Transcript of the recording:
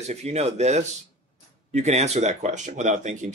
If you know this, you can answer that question without thinking.